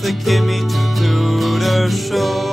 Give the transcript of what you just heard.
Cífidh tú túr ar.